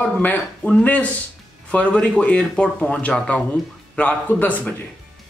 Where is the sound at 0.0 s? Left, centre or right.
Left.